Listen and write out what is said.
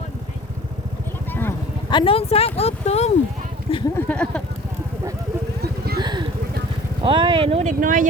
อ่ะหนึ่งสองอึบตึม โอ้ยรู้เด็กน้อยเย